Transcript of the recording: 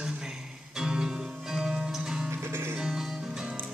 Of me.